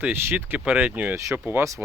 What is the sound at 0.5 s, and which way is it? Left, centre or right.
Speech, centre.